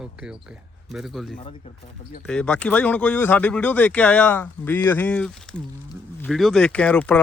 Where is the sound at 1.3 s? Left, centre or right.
Centre.